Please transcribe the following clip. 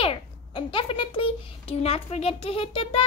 And definitely do not forget to hit the bell.